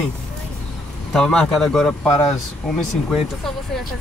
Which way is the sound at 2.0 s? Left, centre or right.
Left.